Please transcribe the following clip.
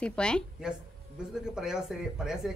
Sí, pues. Yo siento que para allá sería.